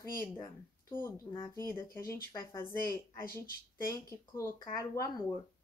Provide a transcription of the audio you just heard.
Vida, tudo na vida que a gente vai fazer, a gente tem que colocar o amor.